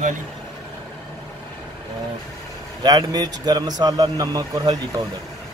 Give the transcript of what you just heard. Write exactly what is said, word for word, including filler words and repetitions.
वाली और रेड मिर्च, गरम मसाला, नमक और हल्दी पाउडर।